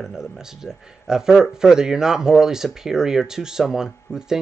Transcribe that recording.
Another message there. Further, you're not morally superior to someone who